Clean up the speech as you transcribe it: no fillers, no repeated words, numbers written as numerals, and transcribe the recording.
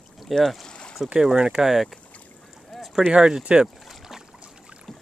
Yeah, it's okay, we're in a kayak. It's pretty hard to tip.